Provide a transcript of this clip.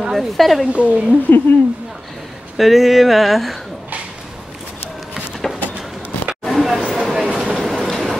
Bij Verrewinkel. Bij de HEMA.